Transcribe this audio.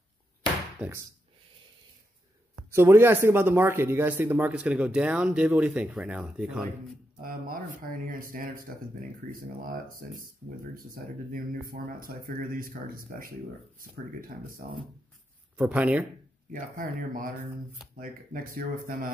Thanks. So what do you guys think about the market? Do you guys think the market's going to go down? David, what do you think right now, the economy? Modern, Pioneer, and Standard stuff has been increasing a lot since Wizards decided to do a new format, so I figure these cards especially, it's a pretty good time to sell them. For Pioneer? Yeah, Pioneer, Modern. Like next year with them.